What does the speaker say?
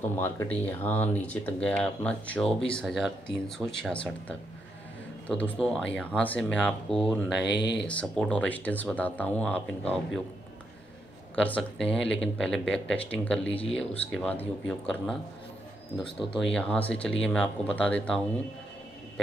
तो मार्केट यहाँ नीचे तक गया है अपना 24,366 तक। तो दोस्तों यहाँ से मैं आपको नए सपोर्ट और रेजिस्टेंस बताता हूँ, आप इनका उपयोग कर सकते हैं, लेकिन पहले बैक टेस्टिंग कर लीजिए, उसके बाद ही उपयोग करना दोस्तों। तो यहाँ से चलिए मैं आपको बता देता हूँ।